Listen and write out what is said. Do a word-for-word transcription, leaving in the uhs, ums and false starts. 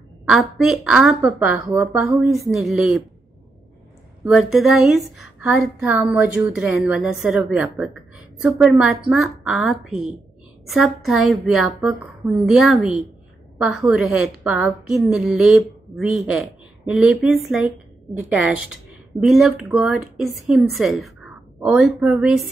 آپے آپ اپاہو۔ اپاہو is نرلیپ۔ ورتدا is ہر تھاں موجود رہن والا، سرو ویاپک۔ سو پرماتما آپ ہی سب تھاں ویاپک ہوندیاں وی پاہو رہت، بھاو کہ نرلیپ وی ہے۔ نرلیپ is like detached. Beloved God is himself all pervasive.